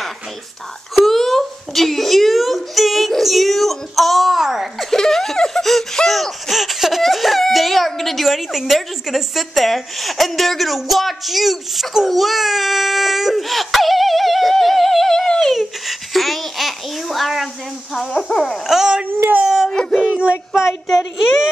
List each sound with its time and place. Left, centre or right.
1.0 s a sound: centre
4.9 s giggle: centre
6.0 s laughter: centre
6.5 s baby cry: centre
8.3 s speech: centre
12.1 s baby cry: centre
15.5 s babbling: centre
17.9 s speech: centre
19.0 s a sound: right
19.4 s dog: centre
20.0 s a sound: right